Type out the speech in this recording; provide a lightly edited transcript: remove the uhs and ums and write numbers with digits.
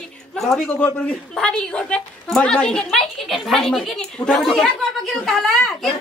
भाभी को गोड़ पर गिर। भाभी के गोड़ पे। माई, माई। माई गिर गई, भाभी गिर गई। उठा बेटी। गोड़ पर गिर कहला। गिर।